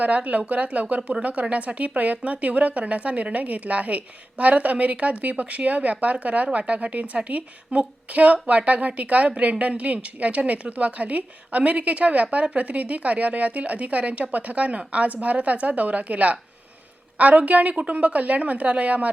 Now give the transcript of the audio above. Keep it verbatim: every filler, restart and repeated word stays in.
करार लवकरात लवकर पूर्ण करण्यासाठी प्रयत्न तीव्र करण्याचा निर्णय घेतला आहे. भारत अमेरिका द्विपक्षीय व्यापार करार वाटाघाटींसाठी मुख्य वाटाघाटीकार ब्रेंडन लिंच यांच्या नेतृत्वाखाली अमेरिकेच्या व्यापार प्रतिनिधी कार्यालयातील अधिकाऱ्यांच्या पथकानं आज भारताचा दौरा केला. आरोग्य आणि कुटुंब कल्याण मंत्रालयामार्फत.